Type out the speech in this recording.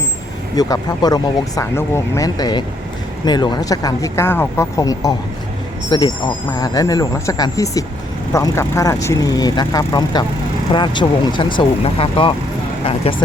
อยู่กับพระบรมวงศานุวงศ์แม้แต่ ในหลวงรัชกาลที่ 9 ก็คงออก เสด็จออกมาและในหลวงรัชกาลที่ 10 พร้อมกับพระราชินีนะคะพร้อมกับพระราชวงศ์ชั้นสูงนะคะ ก็อาจจะ